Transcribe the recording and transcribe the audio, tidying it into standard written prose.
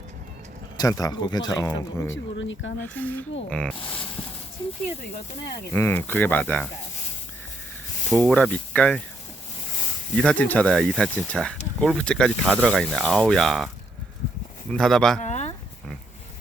괜찮다. 그거 괜찮아. 혹시 모르니까 하나 챙기고. 응. 창피해도 이걸 꺼내야겠다. 응, 그게 맞아. 보라 빛깔. 이삿짐 차다야, 이삿짐 차. 골프채까지 다 들어가 있네. 아우야. 문 닫아봐. 자. 응.